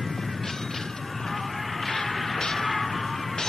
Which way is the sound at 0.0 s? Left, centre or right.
Centre.